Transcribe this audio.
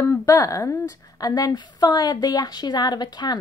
Them burned and then fired the ashes out of a cannon.